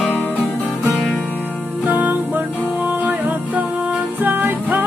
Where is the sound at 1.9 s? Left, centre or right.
Right.